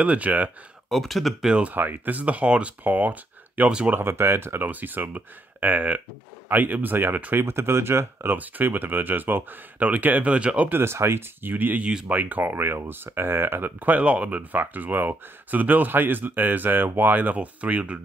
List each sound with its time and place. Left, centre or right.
0.0 s speech: right
0.8 s speech: centre
1.6 s speech: right
2.8 s speech: right
3.9 s speech: right
4.6 s speech: right
7.3 s speech: right
8.4 s speech: right
10.7 s speech: right
11.4 s speech: right
11.8 s speech: centre
12.1 s speech: right